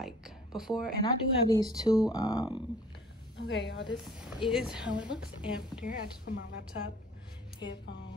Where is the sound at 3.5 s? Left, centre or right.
Left.